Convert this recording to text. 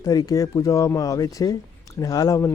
તરીકે પૂજવામાં આવે છે અને હાલ આ.